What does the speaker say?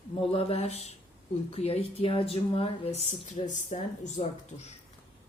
Mola ver, uykuya ihtiyacın var ve stresten uzak dur.